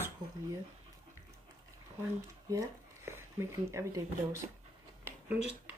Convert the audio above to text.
For a year, 1 year, making everyday videos. I'm just.